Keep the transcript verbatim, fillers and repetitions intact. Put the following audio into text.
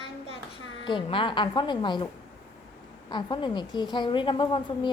การกระทำ เก่งมาก อ่านข้อหนึ่งใหม่ลูก อ่านข้อหนึ่งอีกที Can you read number one for me?